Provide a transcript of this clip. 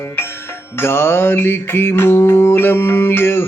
గాలికి మూలం.